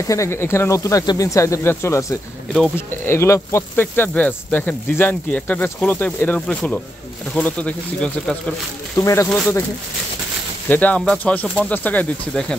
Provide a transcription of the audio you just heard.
এখানে নতুন একটা বিন সাইজের ড্রেস চলে আসছে। এটা অফিস, এগুলো প্রত্যেকটা ড্রেস দেখেন ডিজাইন কি। একটা ড্রেস খোলো তো, এটার উপরে খোলো, এটা খোলো তো দেখি, সিকোয়েন্সের কাজ করো তুমি, এটা খোলো তো দেখি। যেটা আমরা 650 টাকায় দিচ্ছি। দেখেন।